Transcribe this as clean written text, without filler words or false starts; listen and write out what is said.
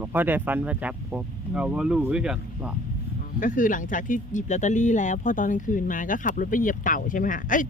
ค่อยได้ฝันว่าจับกบ เอาว่ารู้คือกัน ก็คือหลังจากที่หยิบลอตเตอรี่แล้ว พอตอนกลางคืนมาก็ขับรถไปเหยียบเต่าใช่ไหมคะเอ้ย